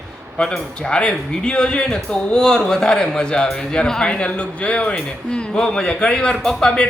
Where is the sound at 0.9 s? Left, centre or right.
Centre.